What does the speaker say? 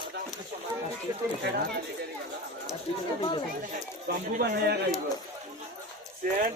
Bamboo বানাইয়া খাইব।